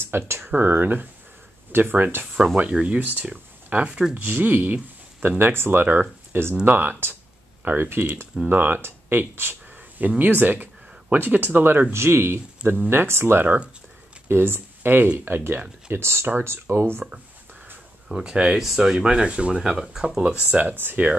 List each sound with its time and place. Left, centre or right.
0.0 s speech: right
2.3 s speech: right
3.0 s speech: right
18.0 s speech: centre
18.6 s speech: centre
20.7 s speech: right